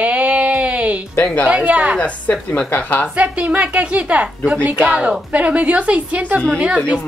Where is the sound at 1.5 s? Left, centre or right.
Right.